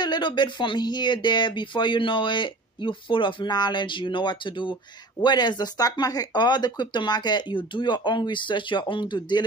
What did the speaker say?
A little bit from here, there, before you know it, you're full of knowledge. You know what to do. Whether it's the stock market or the crypto market, you do your own research, your own due diligence.